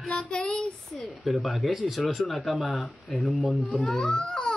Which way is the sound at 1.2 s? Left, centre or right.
Centre.